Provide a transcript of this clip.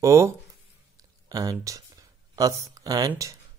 O and S and.